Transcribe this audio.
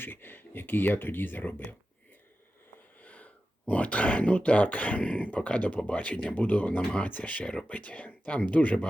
Які я тоді заробив. От, ну так, поки до побачення. Буду намагатися ще робити. Там дуже багато.